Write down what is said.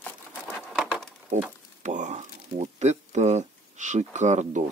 Опа, вот это шикардос.